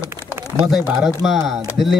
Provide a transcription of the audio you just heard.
म चाहिँ भारतमा दिल्ली।